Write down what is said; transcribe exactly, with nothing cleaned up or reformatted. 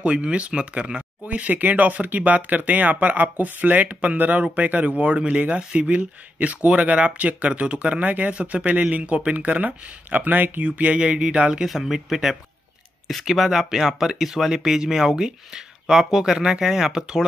कोई भी मिस मत करना। कोई सेकेंड ऑफर की बात करते हैं, यहाँ पर आपको फ्लैट पंद्रह रुपए का रिवॉर्ड मिलेगा सिबिल स्कोर अगर आप चेक करते हो तो। करना क्या है, सबसे पहले लिंक ओपन करना, अपना एक U P I I D डाल के सबमिट पे टैप। इसके बाद आप यहाँ पर इस वाले पेज में आओगे तो आपको करना क्या है, यहाँ पर थोड़ा।